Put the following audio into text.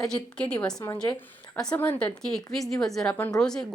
जितके दिवस म्हणजे असं म्हणतात की 21 दिवस जर आपण रोज एक.